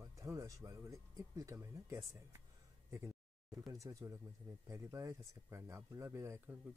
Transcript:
धनु राशि वालों के लिए अप्रैल का महीना कैसे आएगा। लेकिन करने से जो लोग मेरे पहली बार सब्सक्राइब करना ना भूलना, बेल आइकन को।